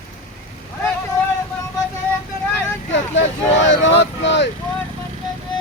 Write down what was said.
घेतल्याशिवाय राहत नाही.